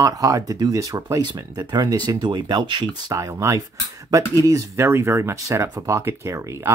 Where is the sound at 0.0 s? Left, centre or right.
Right.